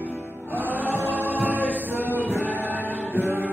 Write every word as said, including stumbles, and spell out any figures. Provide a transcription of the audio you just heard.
I surrender.